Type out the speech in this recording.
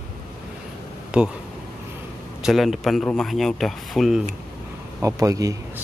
Tuh, jalan depan rumahnya udah full apa iki?